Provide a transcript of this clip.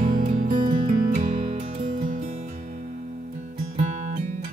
(no speech)